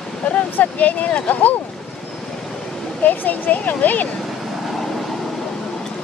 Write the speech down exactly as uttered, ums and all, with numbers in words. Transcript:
រឿងសិតយាយនេះលកហ៊ូគេផ្សេងផ្សេងលងលៀន។